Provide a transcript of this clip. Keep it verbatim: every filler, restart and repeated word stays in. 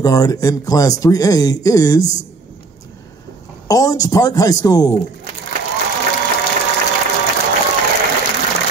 Guard in Class three A is Orange Park High School.